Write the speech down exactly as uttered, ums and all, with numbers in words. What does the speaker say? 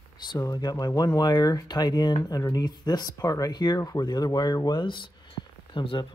So I got my one wire tied in underneath this part right here where the other wire was. Comes up.